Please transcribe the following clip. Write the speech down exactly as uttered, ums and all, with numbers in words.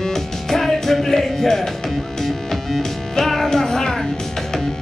Kalte Blicke, warme Hand.